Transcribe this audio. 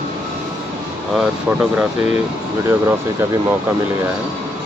और photography videography का भी मौका मिल गया है।